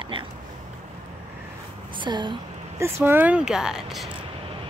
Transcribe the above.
Now. So this one we got.